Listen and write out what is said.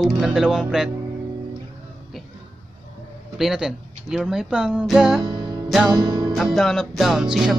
Move ng dalawang fret. Okay. Play natin. You're my pangga. Down, up, down, up, down. C sharp.